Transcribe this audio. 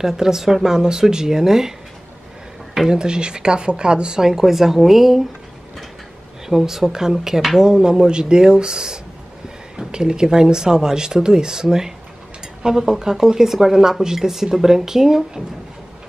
Pra transformar nosso dia, né? Não adianta a gente ficar focado só em coisa ruim. Vamos focar no que é bom, no amor de Deus. Aquele que vai nos salvar de tudo isso, né? Aí coloquei esse guardanapo de tecido branquinho.